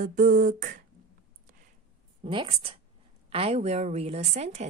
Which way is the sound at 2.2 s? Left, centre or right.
Right.